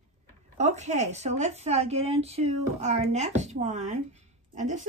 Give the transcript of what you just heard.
Okay, so let's get into our next one. And this